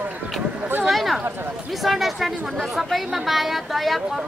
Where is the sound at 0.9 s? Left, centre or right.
Centre.